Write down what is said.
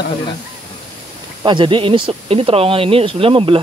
Pak, jadi ini terowongan ini sebenarnya membelah